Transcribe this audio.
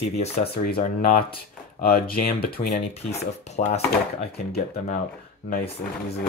See, the accessories are not jammed between any piece of plastic. I can get them out nice and easily.